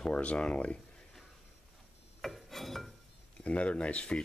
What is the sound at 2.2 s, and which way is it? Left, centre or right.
Filing, centre.